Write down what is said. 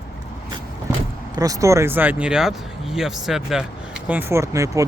Просторий задній ряд, є все для комфортної подорожі.